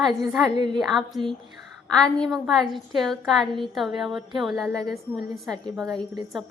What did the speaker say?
भाजी झालेली आपली. आणि मग भाजी काढली, तव्यावर ठेवला लगेच मुलीसाठी. बघा इकडे.